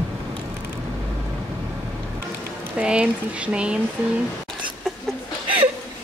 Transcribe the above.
Fancy schmancy.